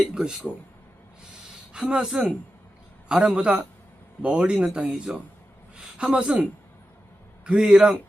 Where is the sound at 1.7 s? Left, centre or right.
Centre.